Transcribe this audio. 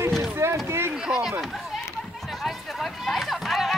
Ist sehr entgegenkommen.